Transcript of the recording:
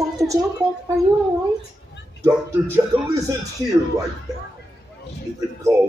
Dr. Jekyll, are you all right? Dr. Jekyll isn't here right now. You can call